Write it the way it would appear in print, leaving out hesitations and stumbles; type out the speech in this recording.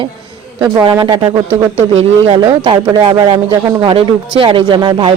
তো বড় মা টাটা করতে করতে বেরিয়ে গেল। তারপরে আবার আমি যখন ঘরে ঢুকছি, আর এই যে আমার ভাই।